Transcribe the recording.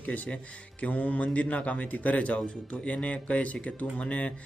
કહે છે કે હું મંદિરના કામેથી ઘરે જાઉં છું. તો એને કહે છે કે તું મને